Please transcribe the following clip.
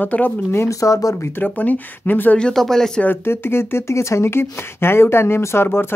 मतलब नेम सर्भरभित्र पनि name server, यो तपाईँलाई त्यत्तिकै छैन कि यहाँ एउटा नेम सर्भर छ।